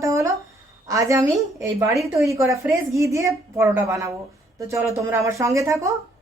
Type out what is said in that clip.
হলো আজ আমি এই বাড়ির তৈরি করা ফ্রেশ ঘি দিয়ে পরোটা বানাবো। তো চলো তোমরা আমার সঙ্গে থাকো।